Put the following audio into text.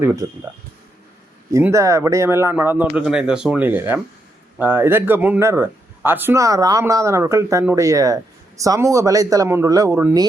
பதிவிட்டிருக்கின்றார். இந்த விடயமெல்லாம் நடந்து கொண்டிருக்கின்ற இந்த சூழ்நிலையில இதற்கு முன்னர் அர்ச்சுனா ராமநாதன் அவர்கள் தன்னுடைய சமூக வலைத்தளம் ஒன்றுள்ள ஒரு